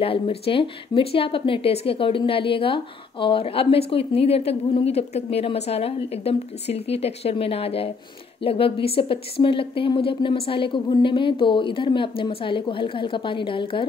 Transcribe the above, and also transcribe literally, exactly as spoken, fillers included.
लाल मिर्चें। मिर्चें आप अपने टेस्ट के अकॉर्डिंग डालिएगा। और अब मैं इसको इतनी देर तक भूनूंगी जब तक मेरा मसाला एकदम सिल्की टेक्सचर में ना आ जाए। लगभग बीस से पच्चीस मिनट लगते हैं मुझे अपने मसाले को भूनने में। तो इधर मैं अपने मसाले को हल्का हल्का पानी डालकर।